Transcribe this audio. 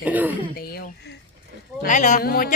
Lại lợ mua.